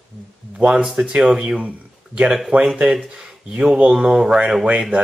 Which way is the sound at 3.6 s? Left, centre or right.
Centre.